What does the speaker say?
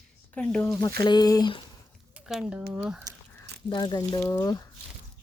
കണ്ടോ മക്കളെ, കണ്ടോ, ഇതാ കണ്ടോ.